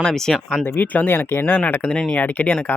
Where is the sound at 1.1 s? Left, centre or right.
Left.